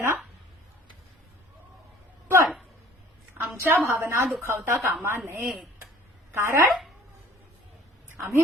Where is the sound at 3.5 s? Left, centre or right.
Right.